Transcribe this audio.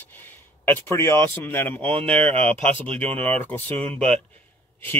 That's pretty awesome that I'm on there. Possibly doing an article soon, but he